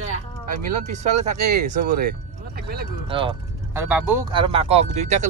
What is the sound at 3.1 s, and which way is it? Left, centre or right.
Speech, centre.